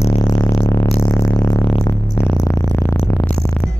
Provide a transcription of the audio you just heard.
(no speech)